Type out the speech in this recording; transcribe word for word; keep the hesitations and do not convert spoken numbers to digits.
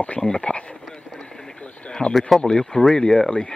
Walk along the path. I'll be probably up really early.